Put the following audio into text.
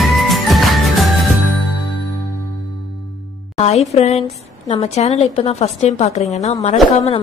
hi friends, நம்ம சேனலை இப்போ தான் ஃபஸ்ட் டைம் பார்க்குறீங்கன்னா மறக்காமல் நம்ம